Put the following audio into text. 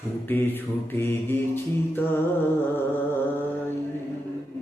ছুটে ছুটে গেছি তাই।